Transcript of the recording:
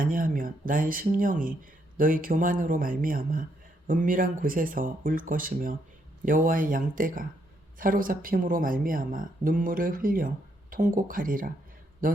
아니하면 나의 심령이 너희 교만으로 말미암아 은밀한 곳에서 울 것이며 여호와의 양떼가 사로잡힘으로 말미암아 눈물을 흘려 통곡하리라.